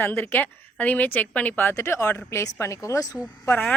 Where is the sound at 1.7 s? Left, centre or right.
Left.